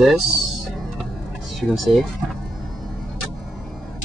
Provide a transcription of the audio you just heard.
This, as you can see.